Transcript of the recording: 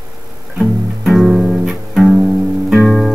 (no speech)